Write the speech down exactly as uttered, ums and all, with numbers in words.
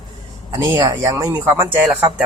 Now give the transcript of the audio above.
อันนี้ยังไม่มีความมั่นใจหรอกครับแต่